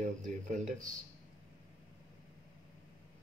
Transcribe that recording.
Of the appendix.